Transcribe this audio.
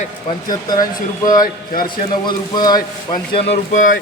75, 80 रुपये, 490 रुपये, 95 रुपये.